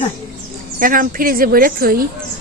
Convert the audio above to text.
এখন ফ্রিজে বইরে থই।